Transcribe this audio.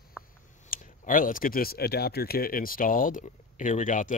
All right, let's get this adapter kit installed. Here we got the